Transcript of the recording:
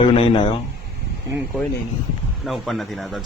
નહીં નાયો? કોઈ નહીં. ના, ઉપર નથી નાતો.